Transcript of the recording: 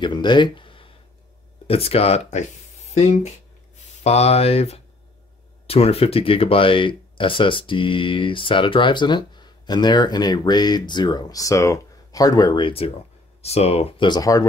Given day. It's got, I think, 5 250 gigabyte SSD SATA drives in it, and they're in a RAID 0, so hardware RAID 0. So there's a hardware